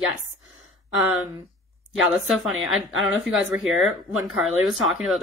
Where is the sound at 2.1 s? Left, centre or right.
Centre.